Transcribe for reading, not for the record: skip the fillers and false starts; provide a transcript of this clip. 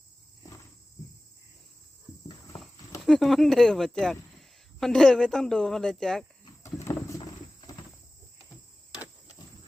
มันดื้อป่ะแจ็ค มันดื้อไม่ต้องดูมันเลยแจ็ค